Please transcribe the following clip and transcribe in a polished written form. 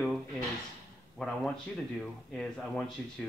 What I want you to do is I want you to